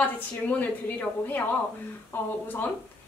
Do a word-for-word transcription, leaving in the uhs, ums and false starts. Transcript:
가지 질문을 드리려고 해요. 어, 우선.